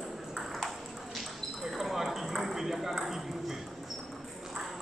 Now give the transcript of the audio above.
Hey, come on, keep moving. You gotta keep moving.